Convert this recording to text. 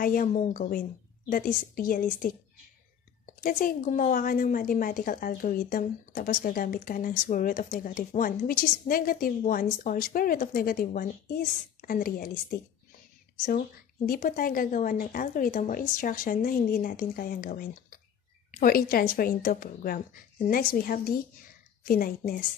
Kaya mong gawin. That is realistic. Let's say, gumawa ka ng mathematical algorithm, tapos gagamit ka ng square root of negative 1, which is negative 1 or square root of negative 1 is unrealistic. So, hindi po tayo gagawa ng algorithm or instruction na hindi natin kayang gawin or i-transfer into a program. Next, we have the finiteness.